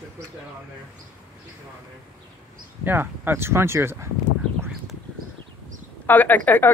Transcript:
Put that on there. Keep it on there. Yeah, that's crunchier. Okay.